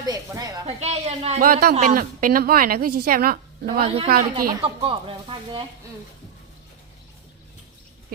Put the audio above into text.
เบรกบ่ได้ปะ ถ้าแก้ยันมา บ่ต้องเป็นน้ำอ้อยนะคือชิแซ่บเนาะน้ำอ้อยคือข้าวตะกี้ มันกรอบๆเลยคักเลย อืม